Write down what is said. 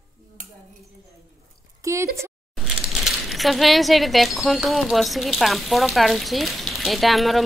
କିଛି। Show friends, ଏଇଠି ଦେଖନ୍ତୁ, ମୁଁ ବସିକି ପାମ୍ପଡ଼ କାଢ଼ୁଛି। ଏଇଟା ଆମର।